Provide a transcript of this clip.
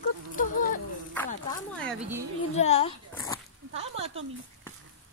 Jako tohle. Ale tamhle je, vidíš? Kde? Tamhle to mí.